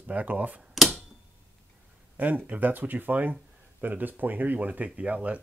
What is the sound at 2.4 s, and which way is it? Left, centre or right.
Speech, right.